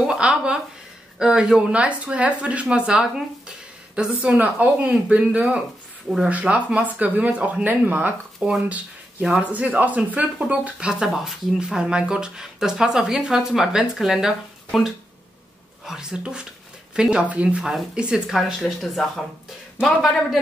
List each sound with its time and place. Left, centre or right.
0.0 s speech: centre
4.3 s speech: right
11.1 s speech: centre
18.3 s speech: centre